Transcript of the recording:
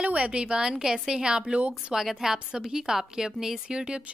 Hello everyone, कैसे हैं आप लोग। स्वागत है आप सभी का आपके अपने इस यूट्यूब।